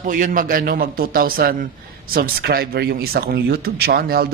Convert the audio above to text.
Po yun mag 2,000 subscriber yung isa kong YouTube channel.